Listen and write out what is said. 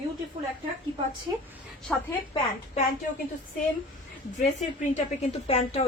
Beautiful একটা কি পাচ্ছি সাথে প্যান্ট, প্যান্টেও কিন্তু সেম ড্রেসের প্রিন্ট আপে কিন্তু প্যান্টটাও।